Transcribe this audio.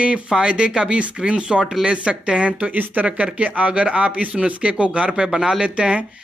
फ़ायदे का भी स्क्रीनशॉट ले सकते हैं। तो इस तरह करके अगर आप इस नुस्खे को घर पे बना लेते हैं।